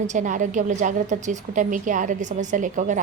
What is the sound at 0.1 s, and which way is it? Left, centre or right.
A woman's voice, right.